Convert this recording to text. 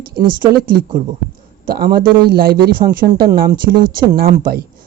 ইনস্টলে click করব। তো আমাদের ওই লাইব্রেরি ফাংশনটার নাম ছিল হচ্ছে নামপাই।